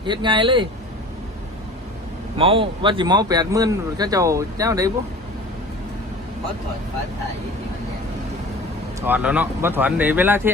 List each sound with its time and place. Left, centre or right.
0.0 s speech: centre
2.4 s speech: centre
9.0 s speech: centre